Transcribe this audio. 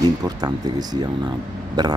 L'importante è che sia una brava.